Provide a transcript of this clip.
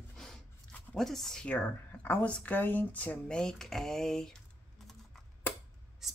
What is here? I was going to make a